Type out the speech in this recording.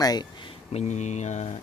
Này mình.